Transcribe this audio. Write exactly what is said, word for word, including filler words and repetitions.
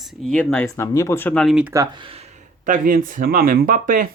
Jedna jest nam niepotrzebna limitka. Tak więc mamy Mbappé.